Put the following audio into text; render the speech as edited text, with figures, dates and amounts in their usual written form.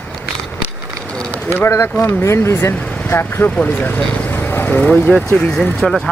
তো এবারে দেখো মেন রিজন অ্যাক্রোপলিস আছে। তো ওই যে হচ্ছে রিজন, চলো।